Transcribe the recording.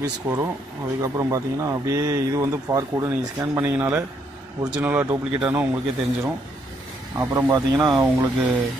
ருபீஸ்க்கு வரும். அதுக்கப்புறம் பார்த்தீங்கன்னா அப்படியே இது வந்து பார்கோடு நீங்கள் ஸ்கேன் பண்ணிங்கனாலே ஒரிஜினலாக டூப்ளிகேட்டானு உங்களுக்கே தெரிஞ்சிடும். அப்புறம் பார்த்தீங்கன்னா உங்களுக்கு.